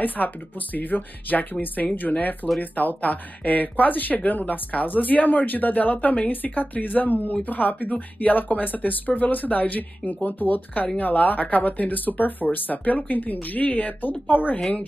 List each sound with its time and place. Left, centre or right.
0.2 s speech: left